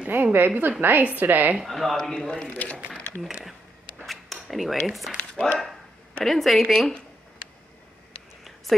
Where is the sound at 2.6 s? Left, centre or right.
Left.